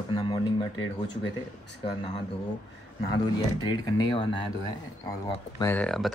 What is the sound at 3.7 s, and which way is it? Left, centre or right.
Speech, centre.